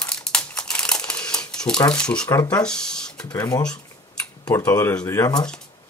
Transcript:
Sus cartas que tenemos, portadores de llamas.